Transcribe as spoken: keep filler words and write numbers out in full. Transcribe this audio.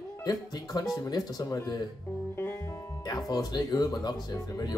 Efter, det er ikke country, men eftersom at øh, jeg får jo slet ikke øvet mig nok til at følge med de.